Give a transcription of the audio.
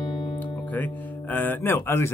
Okay, now, as I said,